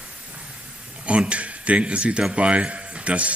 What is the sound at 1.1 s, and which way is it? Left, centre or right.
Speech, right.